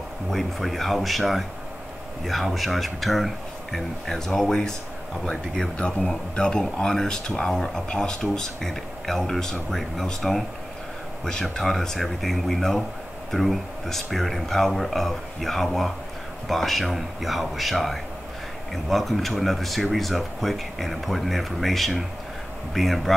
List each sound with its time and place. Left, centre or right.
0.3 s speech: centre
11.5 s speech: centre